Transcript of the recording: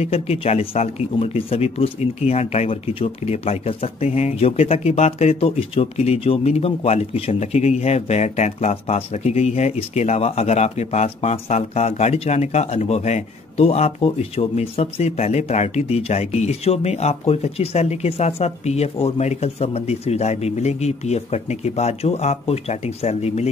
लेकर के 40 साल की उम्र के सभी पुरुष इनके यहाँ ड्राइवर की जॉब के लिए अप्लाई कर सकते हैं। योग्यता की बात करें तो इस जॉब के लिए जो मिनिमम क्वालिफिकेशन रखी गई है वह 10th class pass रखी गई है। इसके अलावा अगर आपके पास 5 साल का गाड़ी चलाने का अनुभव है तो आपको इस जॉब में सबसे पहले प्रायोरिटी दी जाएगी। इस जॉब में आपको एक अच्छी सैलरी के साथ साथ पीएफ और मेडिकल संबंधी सुविधाएं भी मिलेंगी। पीएफ कटने के बाद जो आपको स्टार्टिंग सैलरी मिलेगी।